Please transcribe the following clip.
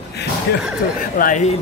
Eu tô lá ele.